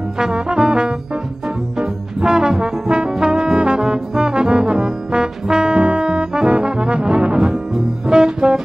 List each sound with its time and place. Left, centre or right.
0.2 s trombone: right
1.8 s brass instrument: centre
7.7 s music: centre